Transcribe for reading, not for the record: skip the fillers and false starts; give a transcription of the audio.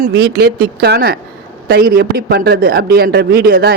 வீட்டிலே திக்கான தயிர் எப்படி பண்ணுறது அப்படின்ற வீடியோ தான்.